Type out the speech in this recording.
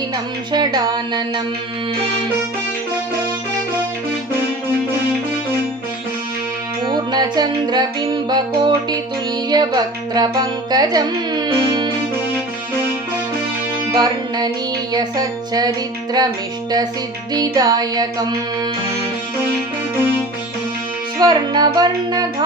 षडाननम्. पूर्णचन्द्रबिम्बकोटितुल्यवक्त्रपङ्कजम् वर्णनीय सच्चरित्रमिष्टसिद्धिदायकम्. स्वर्णवर्ण.